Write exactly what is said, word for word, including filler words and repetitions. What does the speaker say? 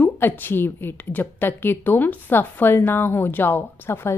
Achieve it, जब तक कि तुम सफल ना हो जाओ। सफल।